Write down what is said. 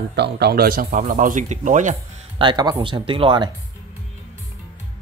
Trọn đời sản phẩm là bao zin tuyệt đối nha. Đây các bác cùng xem tiếng loa này.